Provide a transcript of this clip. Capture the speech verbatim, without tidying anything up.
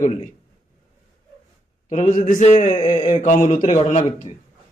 করলি? তোরা বুঝে দিছে কমল উত্তরে ঘটনা করতে।